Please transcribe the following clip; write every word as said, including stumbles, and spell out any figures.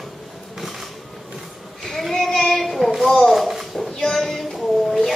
하늘을 보고 윤보영.